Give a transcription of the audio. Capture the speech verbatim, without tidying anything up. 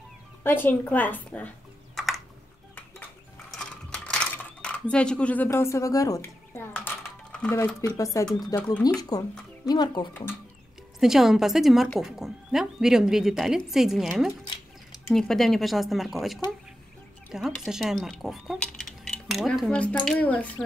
Очень классно. Зайчик уже забрался в огород. Да. Давай теперь посадим туда клубничку и морковку. Сначала мы посадим морковку. Да? Берем две детали, соединяем их. Ник, подай мне, пожалуйста, морковочку. Так, сажаем морковку. Вот. Она просто выросла.